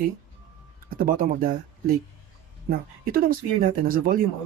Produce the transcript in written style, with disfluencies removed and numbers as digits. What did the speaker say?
Okay? At the bottom of the lake. Now, ito ng sphere natin has a volume of